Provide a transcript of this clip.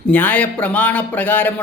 ന്യായപ്രമാണപ്രകാരമുള്ള.